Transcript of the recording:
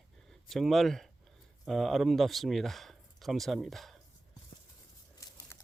정말 아름답습니다. 감사합니다.